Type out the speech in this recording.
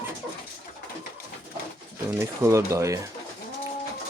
То в них холодає.